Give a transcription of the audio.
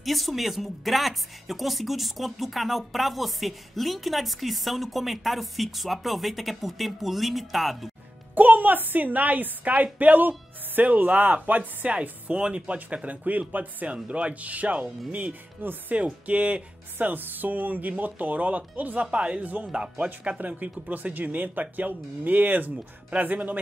Isso mesmo, grátis. Eu consegui o desconto do canal pra você. Link na descrição e no comentário fixo. Aproveita que é por tempo limitado. Como assinar Sky pelo celular? Pode ser iPhone, pode ficar tranquilo, pode ser Android, Xiaomi, não sei o que, Samsung, Motorola, todos os aparelhos vão dar. Pode ficar tranquilo que o procedimento aqui é o mesmo. Prazer, meu nome é